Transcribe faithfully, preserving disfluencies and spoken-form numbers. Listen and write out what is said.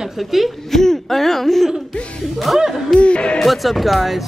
A cookie? I am. What? What's up, guys?